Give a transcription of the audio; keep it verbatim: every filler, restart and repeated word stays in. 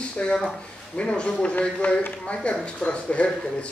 Ja noh, minusuguseid või ma ei tea, mispärast Herkelit.